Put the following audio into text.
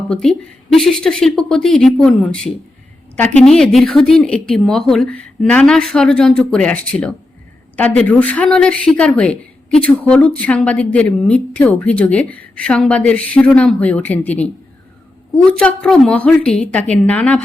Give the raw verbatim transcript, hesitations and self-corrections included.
সভাপতি বিশিষ্ট শিল্পপতি রিপন মুন্সি। তাকে নিয়ে দীর্ঘদিন একটি মহল নানা ষড়যন্ত্র করে আসছিল। তাদের রোষানলের শিকার হয়ে কিছু হলুদ সাংবাদিকদের মিথ্যে অভিযোগে সংবাদের শিরোনাম হয়ে ওঠেন তিনি। কুচক্র মহলটি তাকে নানা।